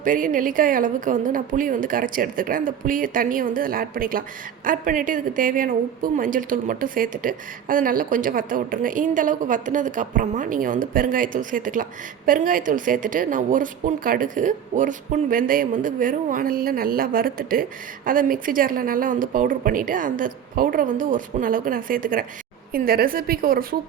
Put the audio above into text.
பெரிய நெல்லிக்காய் அளவுக்கு வந்து நான் புளி வந்து கரைச்சி எடுத்துக்கிறேன். அந்த புளியை தண்ணியை வந்து அதில் ஆட் பண்ணிக்கலாம். ஆட் பண்ணிவிட்டு இதுக்கு தேவையான உப்பு, மஞ்சள் தூள் மட்டும் சேர்த்துட்டு அதை நல்லா கொஞ்சம் வற்ற விட்டுருங்க. இந்த அளவுக்கு வற்றுனதுக்கு அப்புறமா நீங்கள் வந்து பெருங்காயத்தூள் சேர்த்துக்கலாம். பெருங்காயத்தூள் சேர்த்துட்டு நான் ஒரு ஸ்பூன் கடுகு, ஒரு ஸ்பூன் வெந்தயம் வந்து வெறும் வாணலில் நல்லா வறுத்துட்டு அதை மிக்ஸி ஜாரில் நல்லா வந்து பவுட்ரு பண்ணிவிட்டு அந்த பவுடரை வந்து ஒரு ஸ்பூன் அளவுக்கு நான் சேர்த்துக்கிறேன். இந்த ரெசிபிக்கு ஒரு